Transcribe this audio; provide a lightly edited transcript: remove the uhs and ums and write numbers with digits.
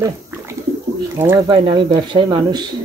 সময় পাই না, আমি ব্যবসায়ী মানুষ।